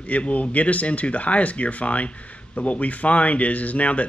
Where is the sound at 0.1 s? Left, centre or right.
Left.